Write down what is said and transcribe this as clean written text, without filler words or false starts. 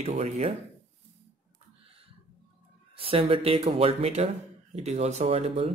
Over here. Same way, take a voltmeter, it is also available.